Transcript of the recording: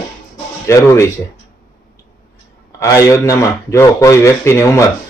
જરૂરી છે. આ યોજનામાં જો કોઈ વ્યક્તિની ઉંમર